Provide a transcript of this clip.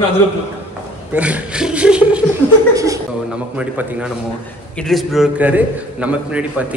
So நமக்கு முன்னாடி பார்த்தீங்கன்னா நம்ம இட்ரிஸ் ப்ரோ இருக்காரு. நமக்கு முன்னாடி பார்த்தீங்கன்னா.